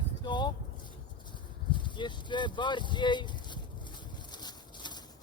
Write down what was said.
To jeszcze bardziej.